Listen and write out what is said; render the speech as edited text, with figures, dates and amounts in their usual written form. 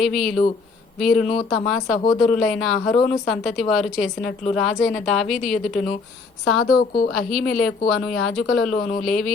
లేవీయులు వీరును తమ సహోదరులైన అహరోను సంతతి వారు చేసినట్లు రాజైన దావీదు ఎదుటను సాదోకు, అహీమెలెకు అను యాజకులలోను